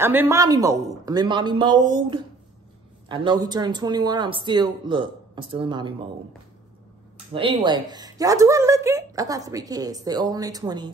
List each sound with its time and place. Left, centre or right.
0.0 s a woman's voice: centre
7.3 s a woman's voice: centre